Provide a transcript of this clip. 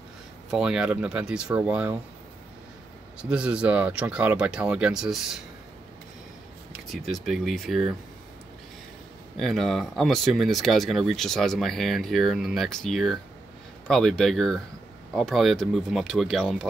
Falling out of Nepenthes for a while. So this is Truncata by Taligensis. You can see this big leaf here. And I'm assuming this guy's going to reach the size of my hand here in the next year. Probably bigger. I'll probably have to move him up to a gallon pot.